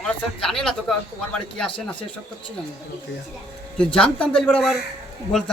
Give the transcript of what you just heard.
আমরা স্যার জানি না তো তোমার বাড়ি কি আসে না সে সব করছি জানি না। যদি জানতাম তাহলে পরে আবার বলতাম।